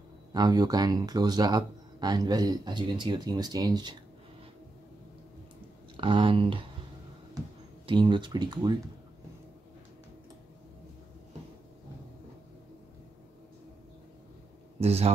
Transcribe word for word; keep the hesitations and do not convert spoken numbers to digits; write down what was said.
Now you can close the app, and well, as you can see, the theme is changed and theme looks pretty cool. This is how.